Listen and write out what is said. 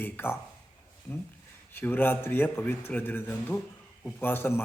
ಶಿವರಾತ್ರಿಯ ಪವಿತ್ರ ದಿನದಂದು ಉಪವಾಸ.